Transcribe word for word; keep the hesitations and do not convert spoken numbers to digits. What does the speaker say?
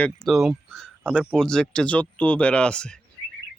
একদম আমাদের প্রজেক্টে যত বেড়া আছে।